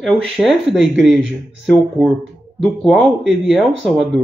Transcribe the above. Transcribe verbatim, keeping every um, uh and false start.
É o chefe da igreja, seu corpo, do qual ele é o Salvador.